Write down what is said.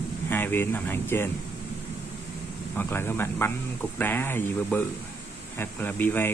Hai viên nằm hàng trên. Hoặc là các bạn bắn cục đá hay gì bự bự, hoặc là bi ve.